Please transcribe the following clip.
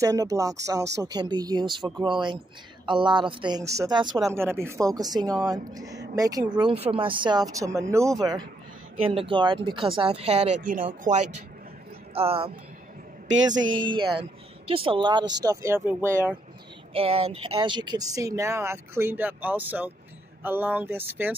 Cinderblocks also can be used for growing a lot of things. So that's what I'm going to be focusing on, making room for myself to maneuver in the garden, because I've had it, you know, quite busy and just a lot of stuff everywhere. And as you can see now, I've cleaned up also along this fence.